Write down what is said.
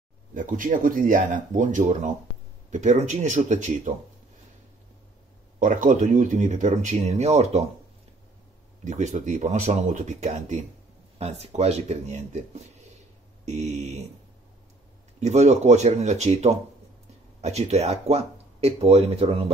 La cucina quotidiana, buongiorno. Peperoncini sott'aceto. Ho raccolto gli ultimi peperoncini nel mio orto di questo tipo, non sono molto piccanti, anzi quasi per niente. Li voglio cuocere nell'aceto, aceto e acqua, e poi li metterò in un